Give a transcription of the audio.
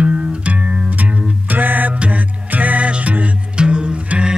Grab that cash with both hands.